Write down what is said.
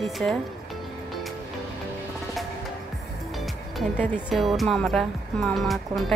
দিছে, এটা দিছে ওর মামারা, মামা কোনটা।